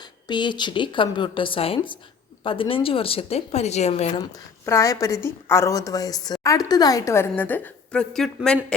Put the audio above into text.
PhD computer science, 15 വർഷത്തെ പരിചയം വേണം. പ്രായപരിധി 60 വയസ്സ്. അടുത്തതായിട്ട് വരുന്നത് പ്രൊക്യൂർമെൻറ്റ്.